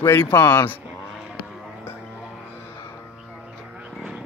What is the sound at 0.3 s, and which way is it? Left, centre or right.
Speech, left.